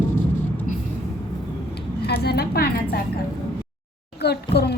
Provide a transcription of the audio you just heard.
हा झाला पानाचा आकार. कट करून.